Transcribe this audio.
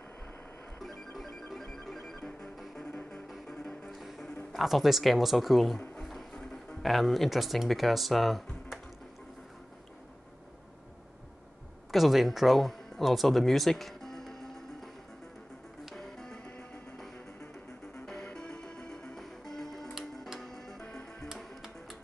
I thought this game was so cool and interesting because of the intro and also the music.